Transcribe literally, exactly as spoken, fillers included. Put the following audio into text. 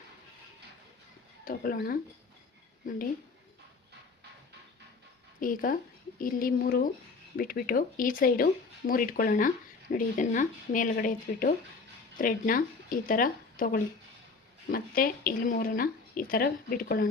ತಗೊಳ್ಳೋಣ. ನೋಡಿ, ಈಗ ಇಲ್ಲಿ ಮೂರು ಬಿಟ್ಬಿಟ್ಟು ಈ ಸೈಡು ಮೂರು ಇಟ್ಕೊಳ್ಳೋಣ. ನೋಡಿ, ಇದನ್ನು ಮೇಲ್ಗಡೆ ಎತ್ಬಿಟ್ಟು ಥ್ರೆಡ್ನ ಈ ಥರ ತಗೊಳ್ಳಿ. ಮತ್ತು ಇಲ್ಲಿ ಮೂರನ್ನ ಈ ಥರ ಬಿಟ್ಕೊಳ್ಳೋಣ.